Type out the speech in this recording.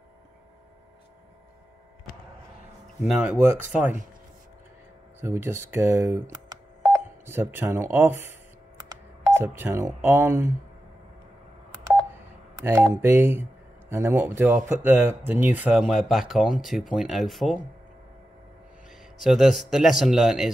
Now it works fine. So we just go subchannel off, subchannel on, A and B, and then what we'll do, I'll put the new firmware back on, 2.04. So the lesson learned is